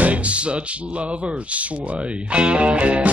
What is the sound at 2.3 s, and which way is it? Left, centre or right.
Speech, right.